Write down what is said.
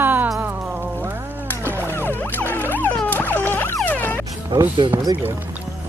Wow. I was doing really good.